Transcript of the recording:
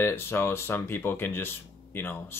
So some people can just, you know,